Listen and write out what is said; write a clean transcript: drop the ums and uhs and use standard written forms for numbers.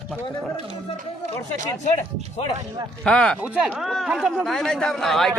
सोड सचिन, सोड सोड. हा. उचल, थांब थांब थांब. ऐका.